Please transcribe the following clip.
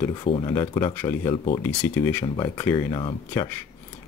the phone, and that could actually help out the situation by clearing cache.